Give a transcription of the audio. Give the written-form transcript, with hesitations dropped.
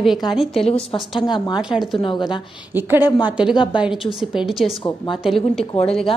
కానీ తెలుగు స్పష్టంగా మాట్లాడుతున్నావు కదా, ఇక్కడే మా తెలుగు అబ్బాయిని చూసి పెళ్లి చేసుకో, మా తెలుగుంటి కోడలిగా.